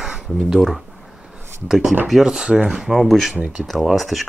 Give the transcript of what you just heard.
Помидор. Такие перцы, ну, обычные какие-то ласточка.